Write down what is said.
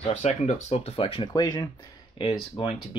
So our second slope deflection equation is going to